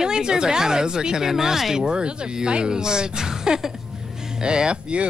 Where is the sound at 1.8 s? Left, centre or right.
Right.